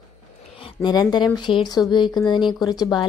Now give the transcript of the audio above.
നിരന്തരം ഷെയ്ഡ്സ് ഉപയോഗിക്കുന്നതിനെക്കുറിച്ച്.